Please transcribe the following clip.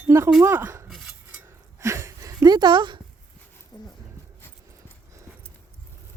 Naku nga. Dito?